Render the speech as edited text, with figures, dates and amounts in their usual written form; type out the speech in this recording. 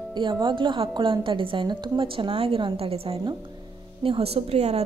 ಯಾವಾಗಲೂ ಹಾಕ್ಕೊಳ್ಳೋವಂಥ ಡಿಸೈನು, ತುಂಬ ಚೆನ್ನಾಗಿರೋವಂಥ ಡಿಸೈನು. ನೀವು ಹೊಸಬ್ರು ಯಾರಾದರೂ.